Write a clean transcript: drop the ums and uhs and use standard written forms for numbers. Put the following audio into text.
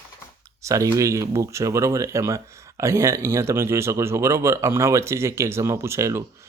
સારી એવી બુક છે, બરાબર. એમાં અહીંયા તમે જોઈ શકો છો, બરાબર. હમણાં વચ્ચે જ એક એક્ઝામમાં પૂછાયેલું.